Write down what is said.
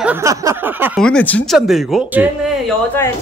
은혜 진짠데 이거? 얘는 여자의.